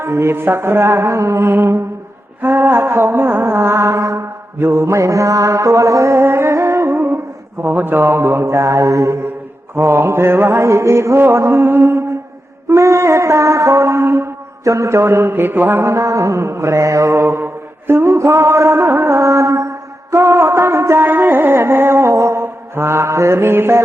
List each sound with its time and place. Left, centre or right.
0.0 s music: right
12.6 s mantra: right